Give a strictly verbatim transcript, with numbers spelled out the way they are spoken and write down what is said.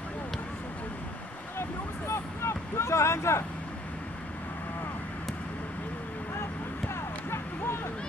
Goed zo, Hamza.